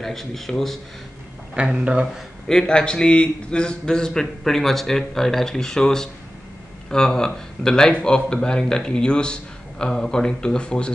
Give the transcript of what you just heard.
Actually shows, and it actually, this is pretty much it. It actually shows the life of the bearing that you use according to the forces.